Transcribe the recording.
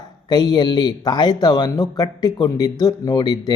ಕೈಯಲ್ಲಿ ತಾಯತವನ್ನು ಕಟ್ಟಿಕೊಂಡಿದ್ದು ನೋಡಿದ್ದೇನೆ.